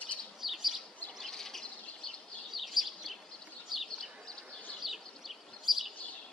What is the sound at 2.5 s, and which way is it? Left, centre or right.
Bird, centre.